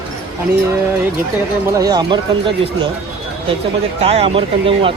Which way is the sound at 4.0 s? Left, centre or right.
Centre.